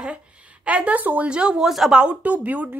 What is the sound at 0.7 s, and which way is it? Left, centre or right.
A woman's voice, right.